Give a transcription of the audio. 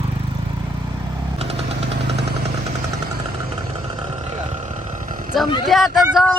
जमते आता जाऊ.